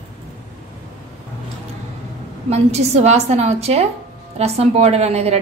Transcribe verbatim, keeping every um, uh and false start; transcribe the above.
మంచి సువాసన వచ్చే రసం పౌడర్ అనేది రెడీ.